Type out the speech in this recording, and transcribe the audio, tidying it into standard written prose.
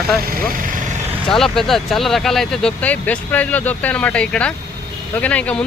ఇగో చాలా పెద్ద చాలా రకాలు అయితే దొరుకుతాయి, బెస్ట్ ప్రైస్లో దొరుకుతాయి అనమాట ఇక్కడ. ఓకేనా? ఇంకా ముందు.